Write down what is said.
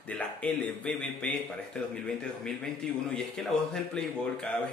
De la LVBP para este 2020-2021, y es que la voz del Playball cada vez